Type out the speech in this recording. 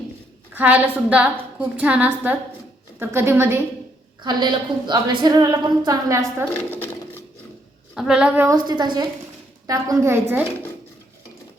खायलासुद्धा खूप छान असतात. तर कधीमधी खाल्लेलं खूप आपल्या शरीराला पण चांगले असतात. आपल्याला व्यवस्थित असे टाकून घ्यायचे आहे.